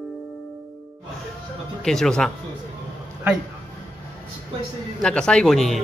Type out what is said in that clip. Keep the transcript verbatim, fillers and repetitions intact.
ケンシロウさん。はい。なんか最後に。